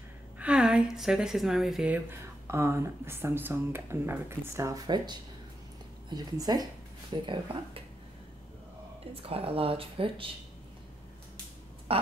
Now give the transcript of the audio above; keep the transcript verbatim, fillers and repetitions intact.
Hi, so this is my review on the Samsung American Style fridge. As you can see, if we go back, it's quite a large fridge.